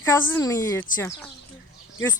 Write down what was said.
Kazdın mı Yiğitcan?